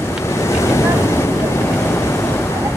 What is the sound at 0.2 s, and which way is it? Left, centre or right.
Boat, left.